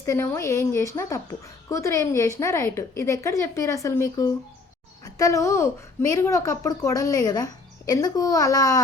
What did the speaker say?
చేస్తేనేమో ఏం చేసినా తప్పు, కూతురు ఏం చేసినా రైట్. ఇది ఎక్కడ చెప్పారు అసలు మీకు? అత్తలు మీరు కూడా ఒకప్పుడు కోడళ్ళే కదా, ఎందుకు అలా?